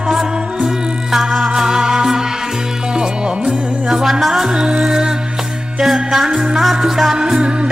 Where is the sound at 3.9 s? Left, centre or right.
Centre.